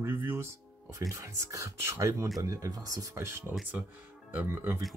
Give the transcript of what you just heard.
Reviews. Auf jeden Fall ein Skript schreiben und dann nicht einfach so frei Schnauze irgendwie.